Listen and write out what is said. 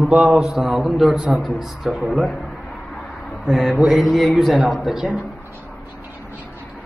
Bauhaus'tan aldım. 4 santim straforlar. Bu 50'ye 100 en alttaki.